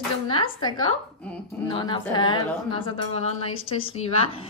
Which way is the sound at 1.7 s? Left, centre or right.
Centre.